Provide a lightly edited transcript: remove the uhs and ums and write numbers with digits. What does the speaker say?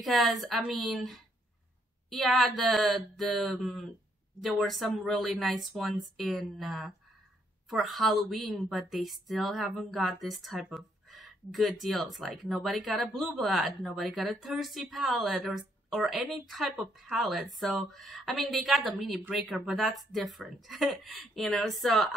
Because I mean, yeah, there were some really nice ones in for Halloween, but they still haven't got this type of good deals. Like, nobody got a Blue Blood, nobody got a Thirsty palette or any type of palette. So I mean, they got the Minibreaker, but that's different, you know. So